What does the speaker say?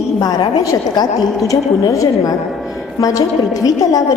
12व्या शतकातील तुझ्या पुनर्जन्मात माझ्या पृथ्वीतलावर.